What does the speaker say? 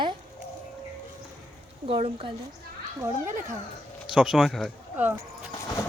গরমকালে। গরমকালে খায়? সবসময় খায়। ও।